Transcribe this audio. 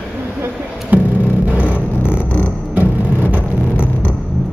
(no speech)